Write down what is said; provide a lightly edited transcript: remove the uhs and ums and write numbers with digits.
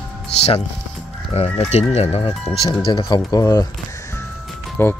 Xanh, nó chín là nó cũng xanh chứ nó không có.